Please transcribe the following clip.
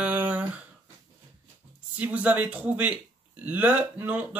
Si vous avez trouvé le nom de